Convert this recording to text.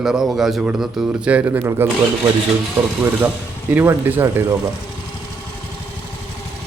അവകാശപ്പെടുന്നത്. തീർച്ചയായിട്ടും നിങ്ങൾക്കത് വന്ന് പരിശോധിച്ച് ഉറപ്പ് വരുത്താം. ഇനി വണ്ടി സ്റ്റാർട്ട് ചെയ്ത് നോക്കാം.